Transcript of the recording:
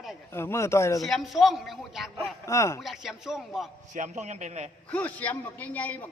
เออมือต่อยแล้ว เสียมส่งแม่ฮู้จักบ่ เออ ฮู้จักเสียมส่งบ่ เสียมช่วงยังเป็นเลย คือเสียมบักใหญ่ๆบัก